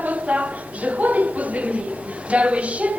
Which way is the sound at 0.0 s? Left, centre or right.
Right.